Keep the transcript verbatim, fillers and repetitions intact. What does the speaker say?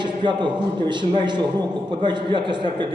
З п'ятого грудня дві тисячі вісімнадцятого року по двадцять дев'яте серпня.